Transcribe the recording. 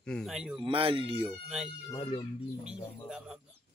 Malio. Malio. Malio Mbimi Ngamaba.